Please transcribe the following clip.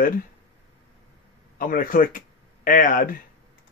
I'm going to click Add.